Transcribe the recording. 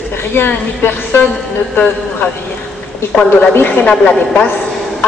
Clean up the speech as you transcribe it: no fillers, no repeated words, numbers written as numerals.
Rien ni personne ne peuvent nous ravir. Y cuando la Virgen habla de paz,